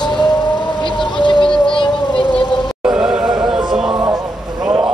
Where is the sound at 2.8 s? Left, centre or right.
Centre.